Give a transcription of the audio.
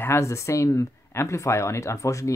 It has the same amplifier on it. Unfortunately,